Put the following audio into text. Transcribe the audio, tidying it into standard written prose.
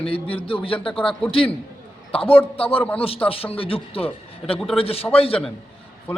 এই বিরুদ্ধে অভিযানটা করা কঠিন, তাবড় তাবড় মানুষ তার সঙ্গে যুক্ত, এটা গোটা রাজ্যে সবাই জানেন। ফলে।